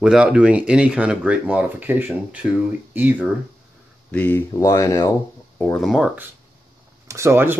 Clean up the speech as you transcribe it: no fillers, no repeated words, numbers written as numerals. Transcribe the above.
Without doing any kind of great modification to either the Lionel or the Marx. So I just